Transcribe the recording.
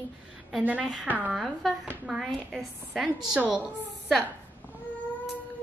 And then I have my essentials. So.